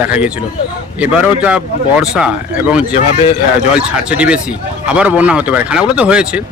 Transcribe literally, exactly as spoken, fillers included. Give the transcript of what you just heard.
দেখা গিয়েছিল। এবারও যা বর্ষা এবং যেভাবে আহ, জল ছাড়ছে ডিভিসি, আবার বন্যা হতে পারে। খানাগুলো তো হয়েছে।